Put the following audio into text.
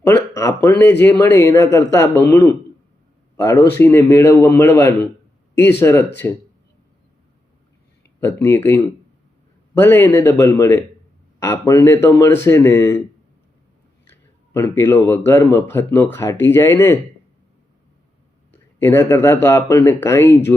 પણ આપણને જે મળે એના કરતાં બમણું પાડોશીને મેળવવા મળવાનું એ શરત છે. પત્નીએ કહ્યું, ભલે એને ડબલ મળે, આપણને તો મળશે ને. પણ પેલો વગર મફતનો ખાટી જાય ને, એના કરતાં તો આપણને કાંઈ.